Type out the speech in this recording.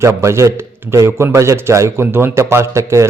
तुमच्या एकूण बजेटच्या एकूण 2 ते 5%.